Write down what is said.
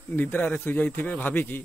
ନିଦ୍ରାରେ ଶୋଇଯାଇଥିବେ ଭାବିକି।